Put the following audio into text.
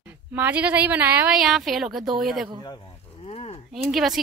माँ जी का सही बनाया हुआ है, यहाँ फेल हो गए दो। ये देखो इनकी बस।